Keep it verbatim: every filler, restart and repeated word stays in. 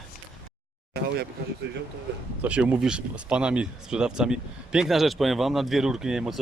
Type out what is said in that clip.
Jakby każdy coś wziął, to To się umówisz z panami sprzedawcami. Piękna rzecz, powiem wam, na dwie rurki, nie wiem o co.